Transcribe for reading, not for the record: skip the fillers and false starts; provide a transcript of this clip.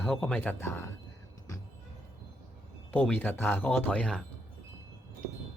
เขาก็ไม่ศรัทธา ผู้มีศรัทธาเขาก็ถอยห่าง